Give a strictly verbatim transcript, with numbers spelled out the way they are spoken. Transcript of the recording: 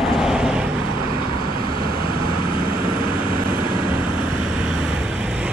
(no speech)